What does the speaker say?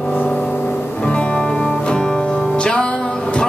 John.